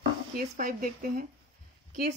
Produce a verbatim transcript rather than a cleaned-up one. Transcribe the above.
Case five देखते हैं। Case.